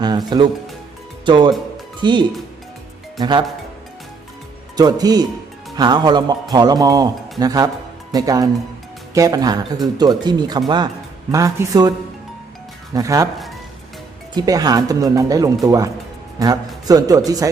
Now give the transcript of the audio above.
สรุปโจทย์ที่ นะครับ โจทย์ที่หาหรมนะครับ ในการแก้ปัญหาก็คือโจทย์ที่มีคำว่ามากที่สุด นะครับ ที่ไปหารจำนวนนั้นได้ลงตัวนะครับ ส่วนโจทย์ที่ใช้